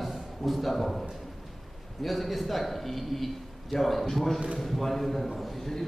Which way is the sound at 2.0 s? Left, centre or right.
Centre.